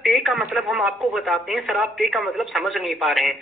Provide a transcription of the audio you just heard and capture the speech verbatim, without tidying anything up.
पे का मतलब हम आपको बताते हैं सर, आप पे का मतलब समझ नहीं पा रहे हैं।